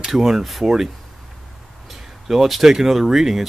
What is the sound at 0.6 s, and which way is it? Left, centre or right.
Speech, centre.